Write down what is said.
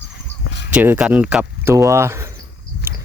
เจอกันกับตัว